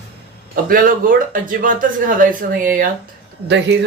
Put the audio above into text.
आपल्याला गोड अजिबातच घालायचं नाहीये यात. दही.